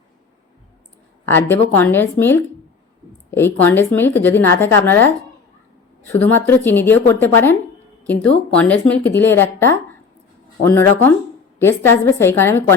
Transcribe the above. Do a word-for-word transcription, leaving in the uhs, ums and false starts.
আর দেবো condense milk. এই condense milk যদি না থাকে, আপনারা শুধুমাত্র চিনি দিয়েও করতে পারেন, কিন্তু কনডেন্স মিল্ক দিলে এর একটা অন্যরকম টেস্ট আসবে, সেই কারণে আমি।